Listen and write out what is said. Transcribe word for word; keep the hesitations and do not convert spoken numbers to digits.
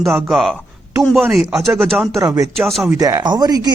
ಅಂದಾಗ ತುಂಬಾನೇ ಅಜಗಜಾಂತರ ವ್ಯತ್ಯಾಸವಿದೆ ಅವರಿಗೆ.